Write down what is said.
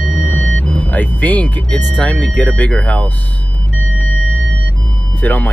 I think it's time to get a bigger house. Fit all my